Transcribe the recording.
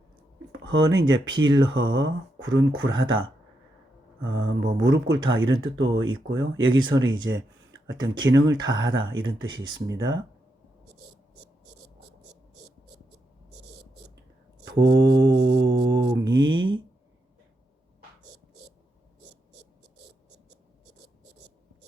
허는 이제 빌허, 굴은 굴하다, 뭐 무릎 꿇다 이런 뜻도 있고요. 여기서는 이제 어떤 기능을 다하다 이런 뜻이 있습니다. 동이.